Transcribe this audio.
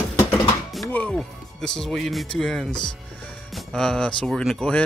Whoa, this is where you need two hands. So we're gonna go ahead.